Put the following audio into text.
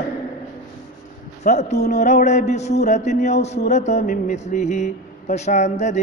فأتوا، نو راوړی، بسورة، یو سورت، من مثله، پشان د.